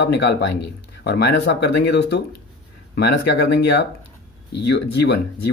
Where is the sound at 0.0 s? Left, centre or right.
Left.